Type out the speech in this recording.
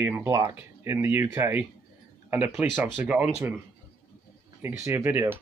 In black in the UK, and a police officer got onto him. You can see a video.